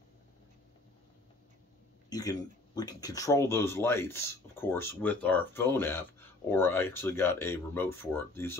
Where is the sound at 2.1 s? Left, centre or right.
Centre.